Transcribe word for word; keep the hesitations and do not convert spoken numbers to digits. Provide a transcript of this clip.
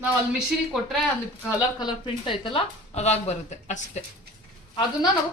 ನಾವು ಅಲ್ಲಿ ಮಿಷಿನಿಗೆ ಕೊಟ್ಟರೆ ಅಲ್ಲಿ colour colour print ಐತಲ್ಲ, ಅದಾಗಿ ಬರುತ್ತೆ ಅಷ್ಟೇ. ಅದನ್ನ ನಾವು.